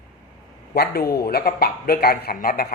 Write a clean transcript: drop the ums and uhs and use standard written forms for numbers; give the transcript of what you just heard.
วัดดูแล้วก็ปรับด้วยการขันน็อตนะครับ